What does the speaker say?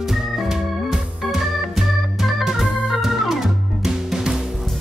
(no speech)